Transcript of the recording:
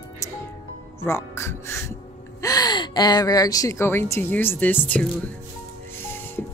Rock. And we're actually going to use this to